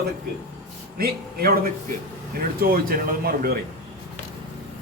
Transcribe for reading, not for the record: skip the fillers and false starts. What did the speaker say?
നിക്ക്, നീ അവിടെ നിക്ക്. നിന്നോട് ചോദിച്ചതിനുള്ളത് മറുപടി പറയും.